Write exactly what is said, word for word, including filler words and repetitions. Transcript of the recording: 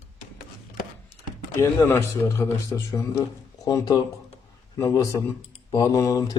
Yeniden açtık arkadaşlar şu anda. Kontak, şuna basalım. Bağlanalım.